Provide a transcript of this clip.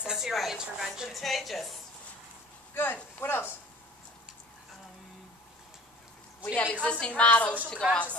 That's right. Intervention. Contagious. Good. What else? We have existing models to go off of.